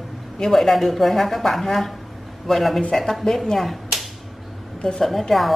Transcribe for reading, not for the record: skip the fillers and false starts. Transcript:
Như vậy là được rồi ha các bạn ha. Vậy là mình sẽ tắt bếp nha. Tôi sợ nó trào.